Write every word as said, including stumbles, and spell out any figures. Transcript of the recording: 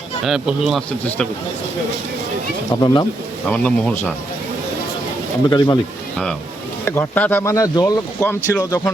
হ্যাঁ, প্রশাসন আসছে, চেষ্টা করছে। আপনার নাম? আমার নাম মোহন শাহ। আপনার গাড়ি মালিক? হ্যাঁ। ঘটনাটা মানে জল কম ছিল যখন।